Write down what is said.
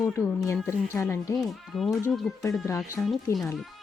నియంత్రించాలంటే రోజు గుప్పెడు ద్రాక్షని తినాలి.